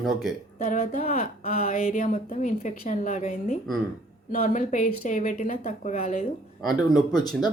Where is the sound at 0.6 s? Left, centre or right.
Left.